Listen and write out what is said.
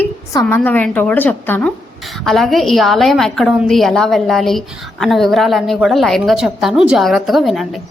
సంబంధం ఏంటో కూడా చెప్తాను. అలాగే ఈ ఆలయం ఎక్కడ ఉంది, ఎలా వెళ్ళాలి అన్న వివరాలన్నీ కూడా లైన్గా చెప్తాను, జాగ్రత్తగా వినండి.